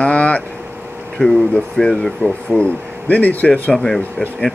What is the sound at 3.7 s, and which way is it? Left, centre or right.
Speech, centre.